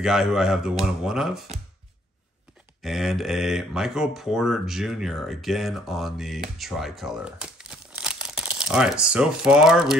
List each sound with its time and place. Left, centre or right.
0.0 s speech: centre
2.8 s speech: centre